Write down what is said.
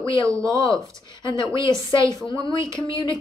We are loved and that we are safe. And when we communicate